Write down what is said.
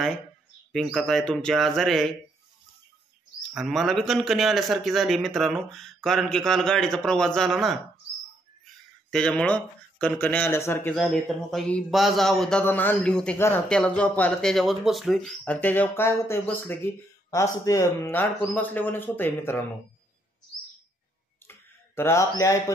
नाही. पिंकाताई तुमची आजारी आहे आणि मला बी कणकणी आल्यासारखी झाली मित्रांनो, कारण की काल गाडीचा प्रवास झाला ना, त्याच्यामुळं कणकणी आल्यासारखे झाले. तर मग काही बाज आव दादानं आणली होती घरात, त्याला झोपायला त्याच्यावर बसलोय आणि त्याच्यावर काय होतंय बसलं की असं ते अडकून बसल्यावानीच होतंय मित्रांनो. तर आपली आई पण.